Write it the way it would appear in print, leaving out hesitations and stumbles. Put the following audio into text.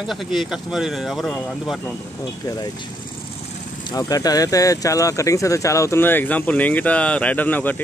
అసలు కస్టమర్ ఎవరు అందుబాటులో ఉంటారు. Okay right. ఒకటి అదైతే చాలా కటింగ్స్ అయితే చాలా అవుతున్నాయి. ఎగ్జాంపుల్ నేను గిట్ట రైడర్ని ఒకటి.